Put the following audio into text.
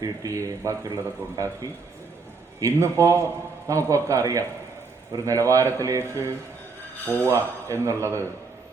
PTA ബാക്കിയുള്ളതൊക്കെ ഉണ്ടാക്കി. ഇന്നിപ്പോൾ നമുക്കൊക്കെ അറിയാം, ഒരു നിലവാരത്തിലേക്ക് പോവുക എന്നുള്ളത്.